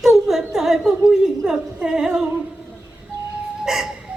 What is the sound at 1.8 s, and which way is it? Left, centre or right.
Speech, centre.